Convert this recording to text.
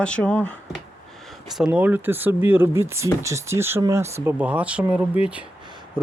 Встановлюйте собі, робіть світ чистішими, себе багатшими робіть.